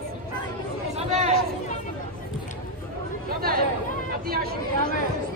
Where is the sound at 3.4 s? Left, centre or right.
Right.